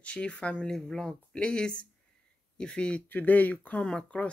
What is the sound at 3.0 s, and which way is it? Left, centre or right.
Speech, left.